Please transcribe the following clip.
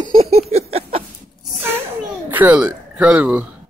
Curly. Curly boo.